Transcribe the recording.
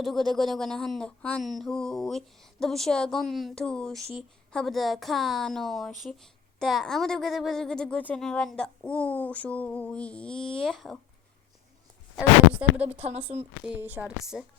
Han hui dabışa gon tushi habda kanoshi da ama da. Evet arkadaşlar, bu da bir Thanos'un şarkısı.